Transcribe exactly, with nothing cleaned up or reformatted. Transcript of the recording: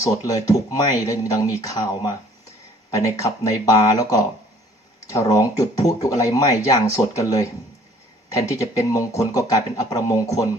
สดเลยถูกไหม้เลยดังมีข่าวมา ไปในคลับในบาร์แล้วก็ ฉลองจุดพลุจุดอะไรไหม้ย่างสดกันเลย แทนที่จะเป็นมงคลก็กลายเป็นอัปมงคล